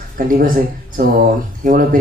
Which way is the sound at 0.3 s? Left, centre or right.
Right.